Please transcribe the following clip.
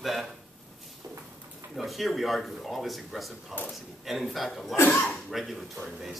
That, you know, here we are doing all this aggressive policy, and in fact, a lot of it is regulatory based.